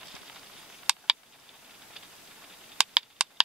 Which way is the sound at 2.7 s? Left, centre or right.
Right.